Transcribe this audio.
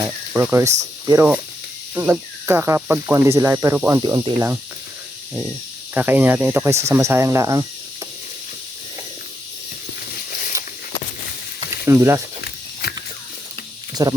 Workers. Pero nagkakapagkuhan din sila pero unti-unti lang. Eh, kakainin natin ito kaysa sa masayang laang. Ang dulas. Masarap.